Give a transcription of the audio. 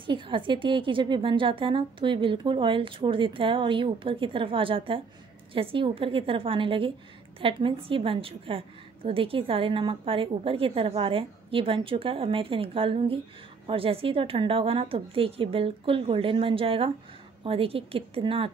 इसकी खासियत ये है कि जब ये बन जाता है ना तो ये बिल्कुल ऑयल छोड़ देता है और ये ऊपर की तरफ आ जाता है। जैसे ही ऊपर की तरफ आने लगे that means ये बन चुका है। तो देखिए सारे नमक पारे ऊपर की तरफ आ रहे हैं, ये बन चुका है। अब मैं इसे निकाल लूँगी और जैसे ही थोड़ा ठंडा होगा ना तो देखिए बिल्कुल गोल्डन बन जाएगा। और देखिए कितना।